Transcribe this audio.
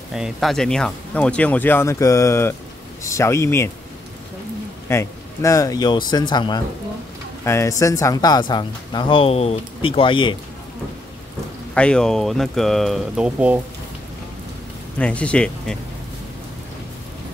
哎，大姐你好，那我今天我就要那个小意面。哎，那有生肠吗？哎，生肠、大肠，然后地瓜叶，还有那个萝卜。哎，谢谢。哎。